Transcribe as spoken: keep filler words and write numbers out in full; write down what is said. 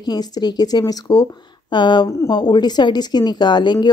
इस तरीके से हम इसको उल्टी साइड इसकी निकालेंगे।